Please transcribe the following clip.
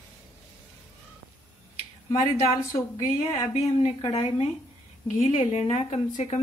हमारी दाल सूख गई है। अभी हमने कढ़ाई में घी ले लेना है, कम से कम।